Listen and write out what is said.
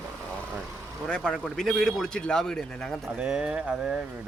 കുറേ പഴക്കമുണ്ട്. പിന്നെ വീട് പൊളിച്ചിട്ടില്ല, ആ വീട് തന്നെ അങ്ങനെ തന്നെ. അതേ വീട്.